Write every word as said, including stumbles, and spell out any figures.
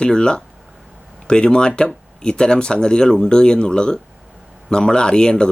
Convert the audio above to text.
ത്തിലുള്ള പെരുമാറ്റം ഇത്തരം സംഗതികളുണ്ട് എന്നുള്ളത് നമ്മൾ അറിയേണ്ടതുണ്ട്.